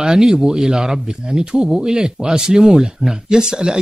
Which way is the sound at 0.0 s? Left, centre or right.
Centre.